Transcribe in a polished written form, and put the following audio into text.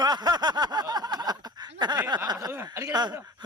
Oh, eh, pasok na. Halika na dito.